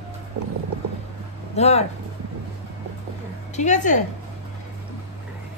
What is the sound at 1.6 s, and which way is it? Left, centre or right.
Speech, centre.